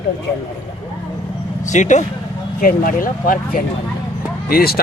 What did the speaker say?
Change ಮಾಡಿಲ್ಲ. Seat change ಮಾಡಿಲ್ಲ, park change ಮಾಡಿಲ್ಲ. ಈ.